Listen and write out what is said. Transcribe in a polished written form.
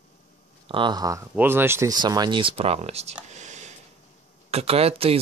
Ага, вот значит и сама неисправность. Какая-то.